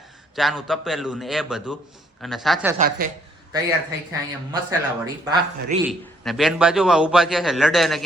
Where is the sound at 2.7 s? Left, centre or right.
Right.